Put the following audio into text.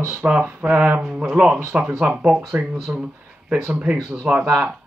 Stuff. A lot of the stuff is unboxings and bits and pieces like that.